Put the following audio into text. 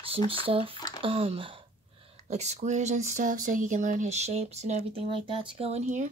some stuff, like squares and stuff, so he can learn his shapes and everything like that to go in here.